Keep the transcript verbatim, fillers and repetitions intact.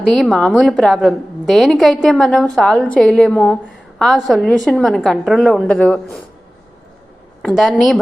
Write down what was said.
అది మామూలు ప్రాబ్లం. దేనికైతే మనం సాల్వ్ చేయలేమో ఆ సొల్యూషన్ మన కంట్రోల్లో ఉండదు. దాన్ని.